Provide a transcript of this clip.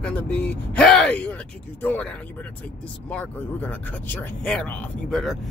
Gonna be, hey, you're gonna kick your door down. You better take this mark or we're gonna cut your head off. You better.